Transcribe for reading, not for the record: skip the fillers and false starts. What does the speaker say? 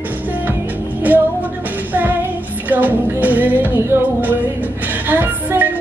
Yo, them bags gon' get in your way. I say.